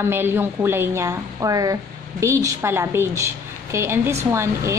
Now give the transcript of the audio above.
Yung kulay niya. Or beige pala, beige. Okay, and this one